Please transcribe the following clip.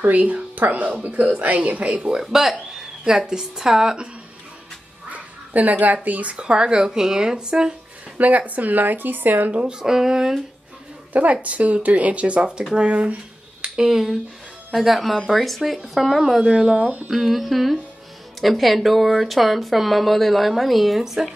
Free promo because I ain't getting paid for it. But I got this top. Then I got these cargo pants. And I got some Nike sandals on. They're like 2-3 inches off the ground. And I got my bracelet from my mother-in-law. And Pandora charms from my mother-in-law and my mans.